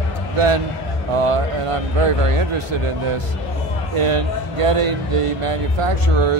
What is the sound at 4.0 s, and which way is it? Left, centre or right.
Speech, right.